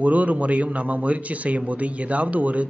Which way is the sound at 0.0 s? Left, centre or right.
Right.